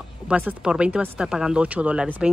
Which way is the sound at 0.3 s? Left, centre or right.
Centre.